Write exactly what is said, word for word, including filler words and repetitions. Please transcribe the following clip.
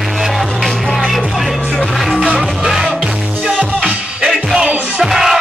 It don't stop.